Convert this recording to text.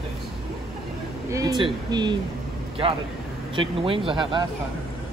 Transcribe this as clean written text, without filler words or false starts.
You too. Got it. Chicken wings I had last time.